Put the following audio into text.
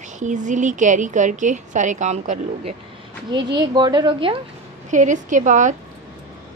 Easily carry करके सारे काम कर लोगे। ये जी एक बॉर्डर हो गया। फिर इसके बाद।